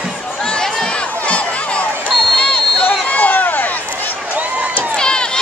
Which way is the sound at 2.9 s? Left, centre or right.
Left.